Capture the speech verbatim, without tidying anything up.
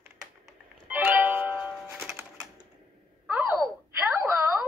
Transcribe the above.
Oh, hello.